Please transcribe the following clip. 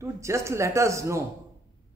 To just let us know.